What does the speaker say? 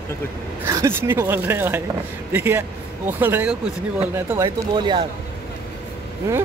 कुछ नहीं बोल रहे हैं भाई, ठीक है, बोल रहे हैं कुछ नहीं बोल रहे हैं, तो भाई तू बोल यार।